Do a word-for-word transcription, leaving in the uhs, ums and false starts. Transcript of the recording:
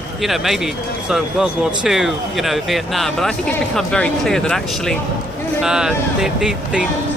You know, maybe sort of World War Two, you know, Vietnam, but I think it's become very clear that actually uh, the, the, the